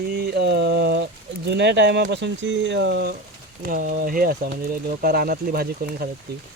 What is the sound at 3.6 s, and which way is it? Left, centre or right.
Speech, right.